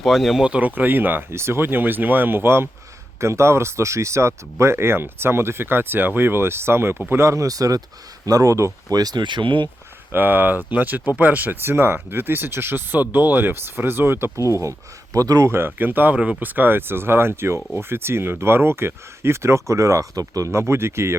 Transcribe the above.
Компанія Мотор Україна. І сьогодні ми знімаємо вам Кентавр 160 BN. Ця модифікація виявилась самою популярною серед народу. Поясню чому. Значить, по-перше, ціна 2600 доларів з фрезою та плугом. По-друге, кентаври випускаються з гарантією офіційною 2 роки і в трьох кольорах. Тобто на будь-який.